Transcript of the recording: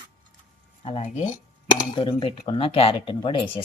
అలాగే మనం తురుము పెట్టుకున్న క్యారెట్ని కూడా వేసేసుకుందాం.